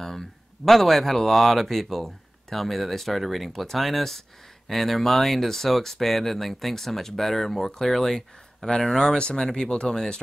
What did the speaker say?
By the way, I've had a lot of people tell me that they started reading Plotinus, and their mind is so expanded and they think so much better and more clearly. I've had an enormous amount of people tell me they